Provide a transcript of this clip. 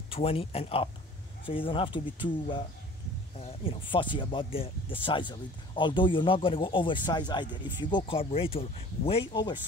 20 and up. So you don't have to be too fussy about the size of it. Although you're not going to go oversize either. If you go carburetor way over.